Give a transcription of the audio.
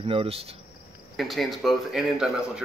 Noticed. Contains both N,N-dimethyl.